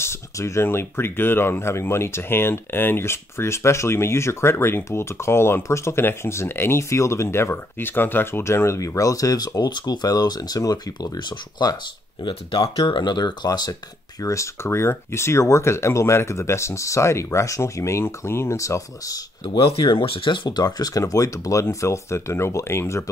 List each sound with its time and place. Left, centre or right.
0.0 s speech: left
12.3 s speech: left
14.2 s speech: left
19.4 s speech: left